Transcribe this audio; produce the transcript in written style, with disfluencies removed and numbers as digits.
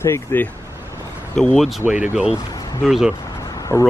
Take the woods way to go. There's a road.